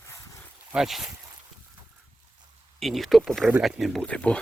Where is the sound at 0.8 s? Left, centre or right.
Centre.